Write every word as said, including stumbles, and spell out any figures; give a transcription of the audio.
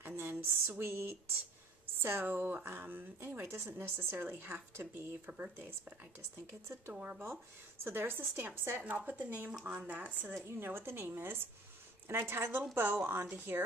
and then sweet. So um, anyway, it doesn't necessarily have to be for birthdays, but I just think it's adorable. So there's the stamp set, and I'll put the name on that so that you know what the name is. And I tied a little bow onto here.